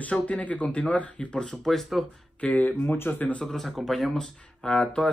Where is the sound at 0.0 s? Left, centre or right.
Left.